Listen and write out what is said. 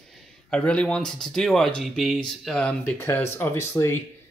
I really wanted to do RGBs because obviously